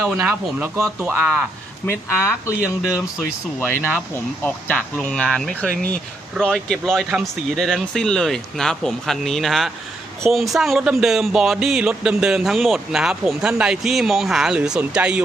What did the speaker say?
L นะครับผมแล้วก็ตัว R เม็ดอาร์คเรียงเดิมสวยๆนะครับผมออกจากโรงงานไม่เคยมีรอยเก็บรอยทำสีใดทั้งสิ้นเลยนะครับผมคันนี้นะฮะโครงสร้างรถเดิมๆ body รถเดิมๆทั้งหมดนะครับผมท่านใดที่มองหาหรือสนใจอยู่